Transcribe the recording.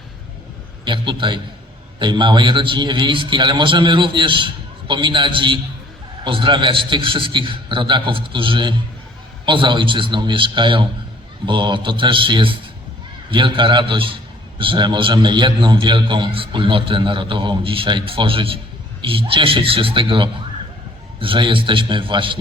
Jak tutaj, tej małej rodzinie wiejskiej, ale możemy również wspominać i pozdrawiać tych wszystkich rodaków, którzy poza ojczyzną mieszkają, bo to też jest wielka radość, że możemy jedną wielką wspólnotę narodową dzisiaj tworzyć i cieszyć się z tego, że jesteśmy właśnie.